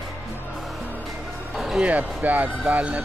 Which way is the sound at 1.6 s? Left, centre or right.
Centre.